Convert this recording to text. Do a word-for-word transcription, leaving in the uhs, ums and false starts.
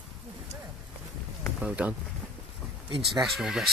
Well done. International Wrestling.